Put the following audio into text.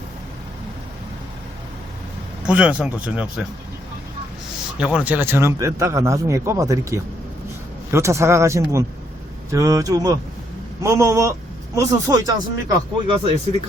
부조현상도 전혀 없어요. 요거는 제가 전원 뺐다가 나중에 꼽아 드릴게요. 요 차 사가 가신 분, 저쪽 무슨 소 있지 않습니까? 거기 가서 SD.